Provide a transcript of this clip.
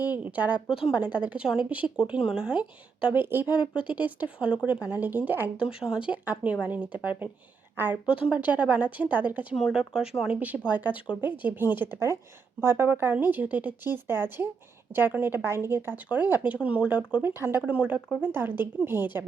যারা প্রথম বানায় তাদের কাছে অনেক বেশি কঠিন মনে হয়, তবে এইভাবে প্রতিটা স্টেপ ফলো করে বানালে কিন্তু একদম সহজে আপনিও বানিয়ে নিতে পারবেন। আর প্রথমবার যারা বানাচ্ছেন তাদের কাছে মোল্ড আউট করার সময় অনেক বেশি ভয় কাজ করবে যে ভেঙে যেতে পারে। ভয় পাওয়ার কারণে যেহেতু এটা চিজ দেওয়া আছে, যার কারণে এটা বাইন্ডিংয়ের কাজ করে। আপনি যখন মোল্ড আউট করবেন, ঠান্ডা করে মোল্ড আউট করবেন, তাহলে দেখবেন ভেঙে যাবে।